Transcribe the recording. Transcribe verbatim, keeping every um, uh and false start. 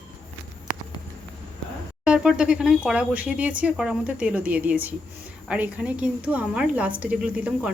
তারপর দেখো এখানে আমি কড়া বসিয়ে দিয়েছি, আর কড়ার মধ্যে তেলও দিয়ে দিয়েছি। আর এখানে কিন্তু আমার লাস্টে যেগুলো দিলাম।